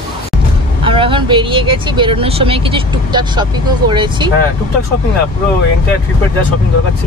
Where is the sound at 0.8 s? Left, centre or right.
Centre.